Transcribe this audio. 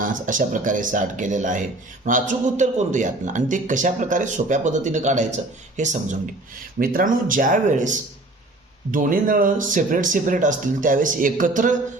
अशा प्रकारे 60 केलेलं आहे. मग अचूक उत्तर कोणतं यातलं आणि ते कशा प्रकारे सोप्या पद्धतीने काढायचं हे समजून घे. मित्रांनो, ज्या वेळेस दोन्ही नळ सेपरेट सेपरेट असतील त्यावेळेस एकत्र.